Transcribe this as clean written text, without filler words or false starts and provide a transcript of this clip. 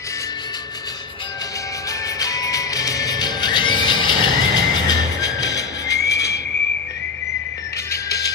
(no speech)